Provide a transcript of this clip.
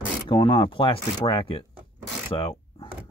Going on a plastic bracket. So.